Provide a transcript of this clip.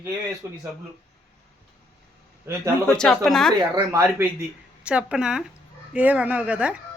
ఏం వేసుకుని సబ్బులు? నీకు చెప్పనా? ఎర్రగా మారిపోయింది. చెప్పనా? ఏమనవు కదా.